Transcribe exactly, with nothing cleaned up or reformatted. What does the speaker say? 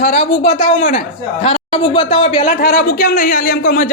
ઠરાવ બુક બતાવો મને, ઠરાવ બુક બતાવો. પેલા ઠરાવ બુક કેમ નહીં આલી એમ કહો મને.